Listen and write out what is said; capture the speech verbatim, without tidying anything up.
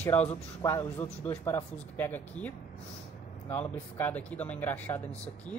Tirar os outros, os outros dois parafusos que pega aqui. Dá uma lubrificada aqui, dá uma engraxada nisso aqui.